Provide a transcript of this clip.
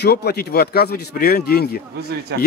Чего платить вы отказываетесь, принимать деньги? Вызовите.